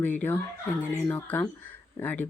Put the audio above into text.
Video എങ്ങനെ നോക്കാം.